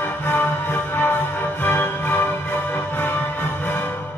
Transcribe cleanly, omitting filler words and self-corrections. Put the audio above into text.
(no speech)